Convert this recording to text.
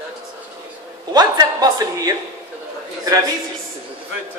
What's that muscle here? Trapezius.